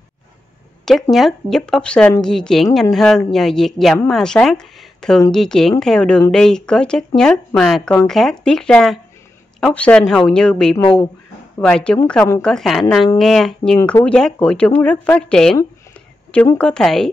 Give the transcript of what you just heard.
Chất nhớt giúp ốc sên di chuyển nhanh hơn nhờ việc giảm ma sát, thường di chuyển theo đường đi có chất nhớt mà con khác tiết ra. Ốc sên hầu như bị mù và chúng không có khả năng nghe, nhưng khứu giác của chúng rất phát triển. Chúng có thể.